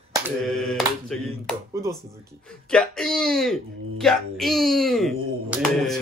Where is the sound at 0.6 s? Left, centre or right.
Centre.